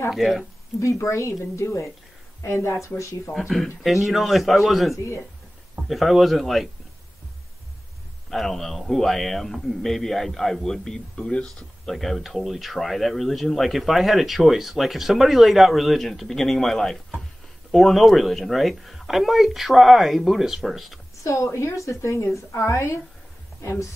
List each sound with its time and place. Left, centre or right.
0.1 s a man's voice: centre
0.7 s a woman's voice: left
3.3 s a man's voice: centre
4.9 s a woman's voice: left
5.9 s a man's voice: centre
8.3 s a man's voice: centre
21.2 s a woman's voice: left
23.6 s a woman's voice: left